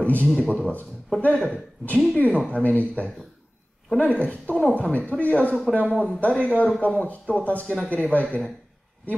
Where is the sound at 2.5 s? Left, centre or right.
Left.